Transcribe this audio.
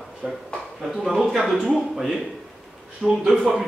Je la tourne un autre quart de tour, vous voyez. Je tourne deux fois plus.